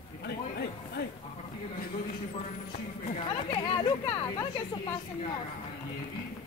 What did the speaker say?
E poi a partire dalle 12:45 gara Guarda che, Luca, guarda che adesso passano i nostri. Allievi.